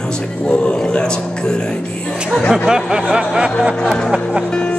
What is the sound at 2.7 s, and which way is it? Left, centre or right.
Speech, centre.